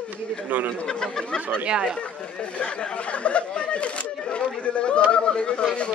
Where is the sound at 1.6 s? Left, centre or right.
Right.